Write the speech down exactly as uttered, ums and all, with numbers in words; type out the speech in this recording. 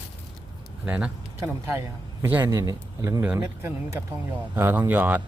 อะไรนะ ขนมไทยครับ ไม่ใช่นี่นี่เหลืองเหลือง เม็ดขนุนกับทองหยอด เออทองหยอด